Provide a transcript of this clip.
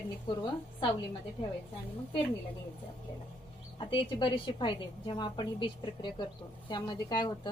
पूर्व सावलीमध्ये ठेवायचं आणि मग पेरणीला घ्यायचं आपल्याला. आता याचे बरेचसे फायदे आहेत. जेव्हा आपण ही बीज प्रक्रिया करतो त्यामध्ये काय होतं?